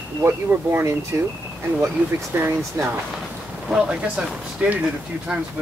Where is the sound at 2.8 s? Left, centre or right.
Right.